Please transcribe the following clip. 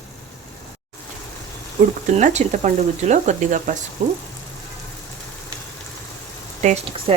ఉడుకుతున్న చింతపండు గుజ్జులో కొద్దిగా పసుపు, టేస్ట్కి.